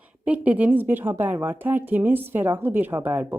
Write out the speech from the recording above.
Beklediğiniz bir haber var. Tertemiz, ferahlı bir haber bu.